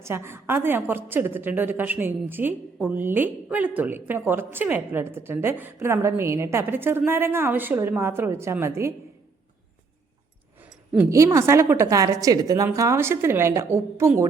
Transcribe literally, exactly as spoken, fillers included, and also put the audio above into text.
അത് ഞാൻ കുറച്ചെടുത്തിട്ടുണ്ട്. ഒരു കഷ്ണം ഇഞ്ചി, ഉള്ളി, വെളുത്തുള്ളി, പിന്നെ കുറച്ച് വേപ്പില എടുത്തിട്ടുണ്ട്. പിന്നെ നമ്മുടെ മീനിട്ട്, പിന്നെ ചെറുനാരങ്ങ ആവശ്യമുള്ളവർ മാത്രം ഒഴിച്ചാൽ മതി. ഈ മസാലക്കൂട്ടൊക്കെ അരച്ചെടുത്ത് നമുക്ക് ആവശ്യത്തിന് വേണ്ട ഉപ്പും കൂടി.